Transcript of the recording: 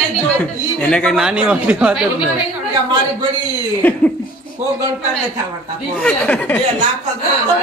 એને કઈ નાની મોટી વાત જ નહીં. કે મારી ઘડી કો ગણતા નથી આવડતા. 2 લાખ.